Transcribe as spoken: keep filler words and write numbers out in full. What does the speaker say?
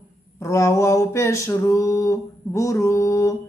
র ওয়াও পেশ রু, বুরু।